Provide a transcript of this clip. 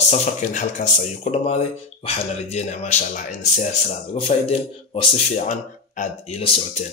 Safarkeena halkaas ayuu ku dhammaaday. Waxaana rajeynaya, maasha Allah, in si heer sare aad uga faa'iideen oo si fiican aad iila socoteen.